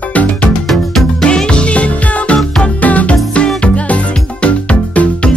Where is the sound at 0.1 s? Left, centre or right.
Left.